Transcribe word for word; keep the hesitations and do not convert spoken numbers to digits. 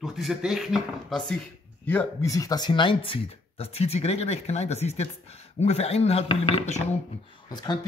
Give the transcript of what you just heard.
Durch diese Technik, dass sich hier, wie sich das hineinzieht. Das zieht sich regelrecht hinein. Das ist jetzt ungefähr eineinhalb Millimeter schon unten. Das könnte